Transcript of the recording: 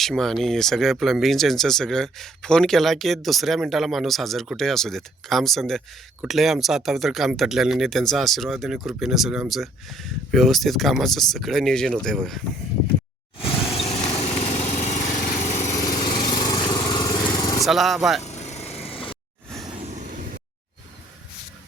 आणि हे सगळे प्लंबिंग त्यांचं सगळं फोन केला की दुसऱ्या मिनिटाला माणूस हजर, कुठेही असू देत. काम संध्या कुठलंही आमचं आता तर काम तटलेलं नाही. त्यांचा आशीर्वाद आणि कृपेनं सगळं आमचं व्यवस्थित कामाचं सगळं नियोजन होतं आहे बघा. चला बाय.